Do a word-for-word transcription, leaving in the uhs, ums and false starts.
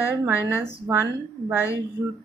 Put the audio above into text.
Minus one by root.